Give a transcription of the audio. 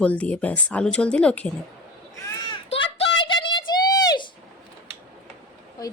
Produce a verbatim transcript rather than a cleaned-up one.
দিয়ে, ব্যাস আলু ঝোল দিলেও খেয়ে নেবে। তোর তো ওইটা নিয়েছিস। ওই।